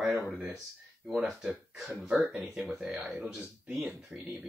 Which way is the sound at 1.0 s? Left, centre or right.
Centre.